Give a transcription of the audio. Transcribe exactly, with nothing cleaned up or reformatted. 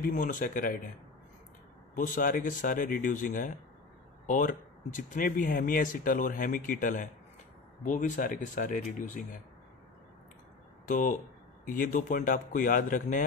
भी मोनोसैकेराइड हैं वो सारे के सारे रिड्यूसिंग हैं, और जितने भी हेमी एसिटल और हेमी कीटल हैं वो भी सारे के सारे रिड्यूसिंग हैं। तो ये दो पॉइंट आपको याद रखने हैं।